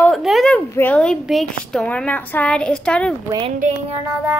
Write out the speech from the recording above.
There's a really big storm outside. It started winding and all that.